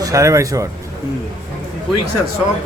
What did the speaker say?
2250 watt. Quick sir সব।